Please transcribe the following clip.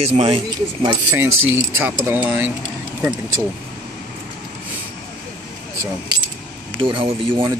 Here's my fancy top of the line crimping tool. So do it however you want to.